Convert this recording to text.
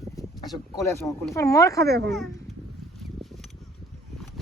আসো, কোলে আসো, আমার কোলে। আর মার খাবে এখন।